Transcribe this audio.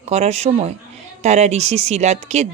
করার সময় তারা ঋষি শিলাদকে।